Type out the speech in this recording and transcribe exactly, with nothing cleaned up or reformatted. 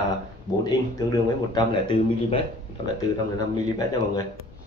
bốn inch, tương đương với một trăm lẻ tư mi li mét, một trăm lẻ tư, một trăm lẻ năm mi li mét nha mọi người.